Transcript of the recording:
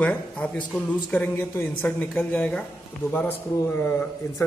है, आप इसको लूज करेंगे तो इंसर्ट निकल जाएगा, दोबारा स्क्रू इंसर्ट।